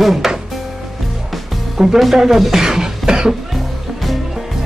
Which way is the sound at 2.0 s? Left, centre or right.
Centre.